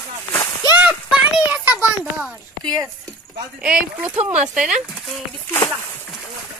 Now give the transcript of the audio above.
পানি এসে বন্ধ। এই প্রথম মাছ, তাই না? বিসমিল্লাহ।